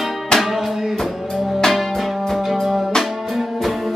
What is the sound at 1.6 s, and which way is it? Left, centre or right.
Music, centre.